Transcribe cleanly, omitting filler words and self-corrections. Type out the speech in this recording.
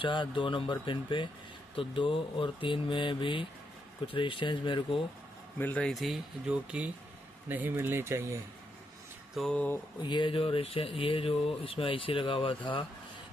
2 number pin पे, तो 2 और 3 में भी कुछ रेजिस्टेंस मेरे को मिल रही थी जो कि नहीं मिलनी चाहिए। तो ये जो इसमें आईसी लगा हुआ था।